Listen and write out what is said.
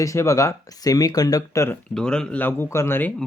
हे बघा, semi conductor धोरण लागू करणारे.